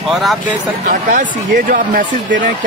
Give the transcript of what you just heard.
और आप देख सकते हैं। आकाश, ये जो आप मैसेज दे रहे हैं, क्या?